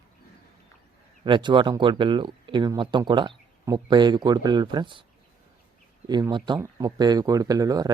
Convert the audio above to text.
రెచ్చవాటం కోడి పిల్లలు. ఇవి మొత్తం కూడా 35 కోడి పిల్లలు ఫ్రెండ్స్. ఇవి మొత్తం 35 కోడి పిల్లలు.